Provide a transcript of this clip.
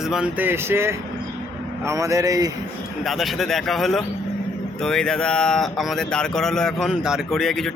বানতে এসে আমাদের এই দাদার সাথে দেখা হলো। তো এই দাদা আমাদের দাঁড় করালো, এখন দাঁড় করিয়ে কিছু।